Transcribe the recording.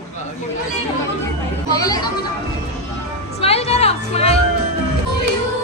Smile કરો, smile.